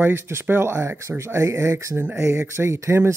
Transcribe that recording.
Ways to spell axe. There's AX and then AXE. Tim is